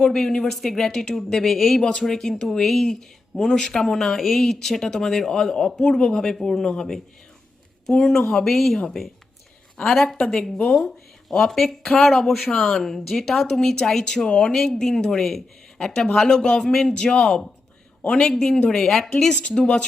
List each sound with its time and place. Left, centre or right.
0.0 s speech: centre
1.8 s speech: centre
18.0 s a man's voice: left
18.9 s speech: centre
19.2 s speech: centre